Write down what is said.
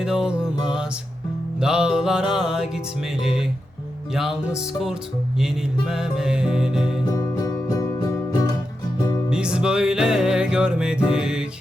Olmaz, dağlara gitmeli, yalnız kurt yenilmemeli. Biz böyle görmedik.